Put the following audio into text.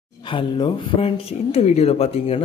hello friends, இந்த வீடியோவில் பார்த்தீங்கன்னா